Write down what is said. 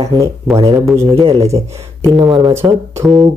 राख्ने भनेर बुझ्नु क्या यसलाई चाहिँ। 3 नम्बरमा छ थोगु।